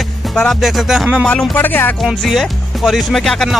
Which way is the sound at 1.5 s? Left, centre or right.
Left.